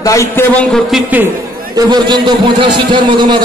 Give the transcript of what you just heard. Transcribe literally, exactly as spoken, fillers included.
দায়িত্বে এবং কর্তৃত্বে এ পর্যন্ত পঁচাশিটার মতো।